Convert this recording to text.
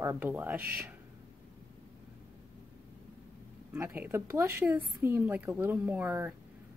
Our blush. Okay, the blushes seem like a little more